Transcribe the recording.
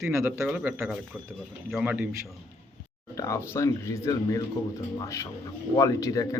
3000 টাকা হলে পেয়ারটা কালেক্ট করতে পারবেন জমা ডিম সহ। একটা আফসান গ্রিজেল মেল কবুতর, মাশাআল্লাহ কোয়ালিটি দেখেন।